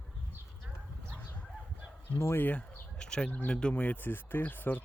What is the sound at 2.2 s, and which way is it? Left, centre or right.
Speech, left.